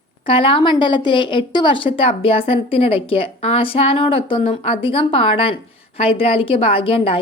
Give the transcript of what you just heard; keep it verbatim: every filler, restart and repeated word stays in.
കലാമണ്ഡലത്തിലെ എട്ടു വർഷത്തെ അഭ്യാസത്തിനിടയ്ക്ക് ആശാനോടൊത്തൊന്നും അധികം പാടാൻ ഹൈദരാലിക്ക് ഭാഗ്യമുണ്ടായില്ല.